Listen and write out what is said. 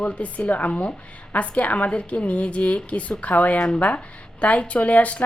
বলতেছিল, আম্মু আজকে আমাদেরকে নিয়ে যেয়ে কিছু খাওয়াই আনবা, তাই চলে আসলাম।